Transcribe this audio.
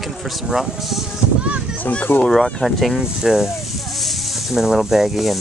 Looking for some rocks, some cool rock hunting to put them in a little baggie and.